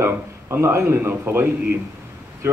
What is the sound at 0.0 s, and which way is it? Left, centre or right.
Speech, right.